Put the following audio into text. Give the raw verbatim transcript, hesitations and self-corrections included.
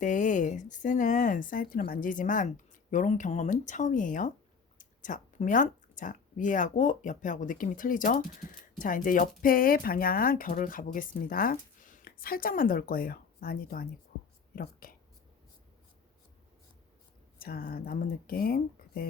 때 쓰는 사이트는 만지지만 요런 경험은 처음이에요. 자, 보면 자, 위에하고 옆에하고 느낌이 틀리죠? 자, 이제 옆에 방향 결을 가보겠습니다. 살짝만 넣을 거예요. 많이도 아니고 이렇게. 자, 나무 느낌 그대로.